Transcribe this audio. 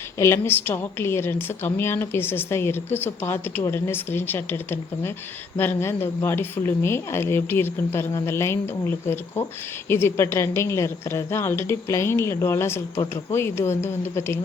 எல்லாமே stock clearance, கம்மியான pieces தான் இருக்குது. ஸோ பார்த்துட்டு உடனே ஸ்க்ரீன்ஷாட் எடுத்து அனுப்புங்க. பாருங்கள், இந்த பாடி ஃபுல்லுமே அதில் எப்படி இருக்குன்னு பாருங்கள். அந்த லைன் உங்களுக்கு இருக்கும். இது இப்போ ட்ரெண்டிங்கில் இருக்கிறது தான். ஆல்ரெடி ப்ளைனில் டோலா சில்க் போட்டிருக்கோம். இது வந்து பார்த்திங்கன்னா.